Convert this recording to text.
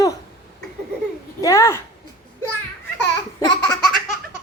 Dah.